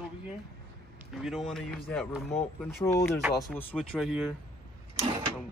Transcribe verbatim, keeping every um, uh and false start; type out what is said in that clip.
Over here, if you don't want to use that remote control, there's also a switch right here. Um,